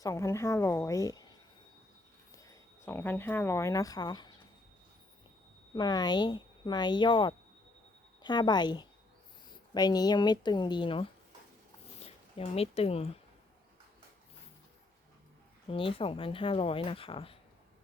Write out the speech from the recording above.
2,500 2,500นะคะ ไม้ยอด5ใบ ใบนี้ยังไม่ตึงดีเนาะ ยังไม่ตึง อันนี้2,500นะคะ